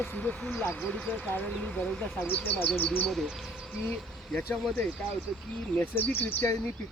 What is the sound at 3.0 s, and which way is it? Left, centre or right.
Speech, centre.